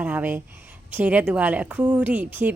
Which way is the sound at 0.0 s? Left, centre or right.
Right.